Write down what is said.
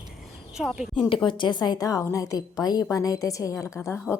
Shopping. ఇంటికి వచ్చేసి అయితే ఆవునైతే ఇప్ప ఈ పని అయితే చేయాలి కదా.